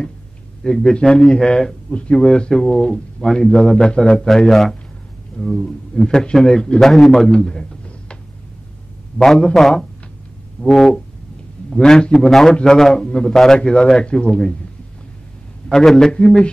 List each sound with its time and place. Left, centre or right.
0.7 s a man's voice: centre
6.8 s a man's voice: centre
7.2 s a man's voice: centre
9.2 s a man's voice: centre
10.6 s a sound: centre
11.7 s a man's voice: centre
15.7 s a man's voice: centre